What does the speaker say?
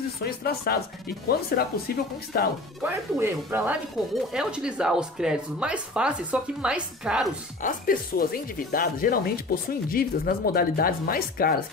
E sonhos traçados e quando será possível conquistá-lo. Quarto erro para lá de comum é utilizar os créditos mais fáceis, só que mais caros. As pessoas endividadas geralmente possuem dívidas nas modalidades mais caras.